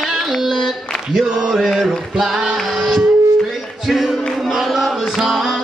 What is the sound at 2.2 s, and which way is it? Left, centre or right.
Music, centre.